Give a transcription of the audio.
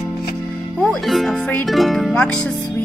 Who is afraid of the Rakshas?